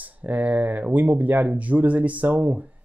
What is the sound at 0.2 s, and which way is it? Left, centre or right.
Speech, right.